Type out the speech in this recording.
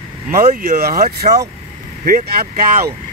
Mới vừa hết sốt, huyết áp cao.